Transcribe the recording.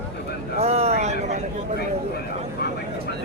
ఇంకా మనకి ఇబ్బంది లేదు.